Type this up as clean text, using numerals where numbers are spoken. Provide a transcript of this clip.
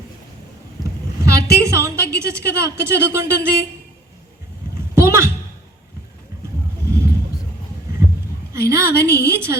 Karthik, sound తగ్గించచ్చు కదా, అక్క చదువుకుంటుంది. పోమా. అయినా అవని.